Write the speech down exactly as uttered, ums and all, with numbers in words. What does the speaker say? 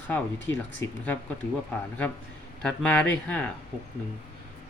เข้าอยู่ที่หลักสิบนะครับ ก็ถือว่าผ่านนะครับ ถัดมาได้ ห้า หก หนึ่ง